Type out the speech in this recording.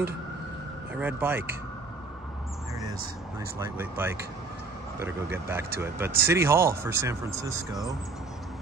My red bike. There it is. Nice lightweight bike. Better go get back to it. But City Hall for San Francisco.